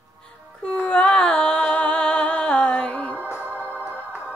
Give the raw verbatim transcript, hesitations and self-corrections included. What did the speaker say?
Cry.